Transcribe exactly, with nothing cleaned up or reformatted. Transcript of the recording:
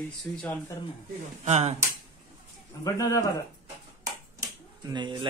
Switch on करना। हाँ। Button दाबा। नहीं।